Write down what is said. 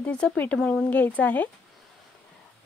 पीठ मळून घ्यायचं आहे.